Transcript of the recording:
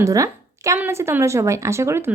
বন্ধুরা, কেমন আছো তোমরা সবাই? আশা করি তোমরা